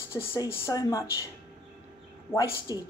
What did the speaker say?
To see so much wastage.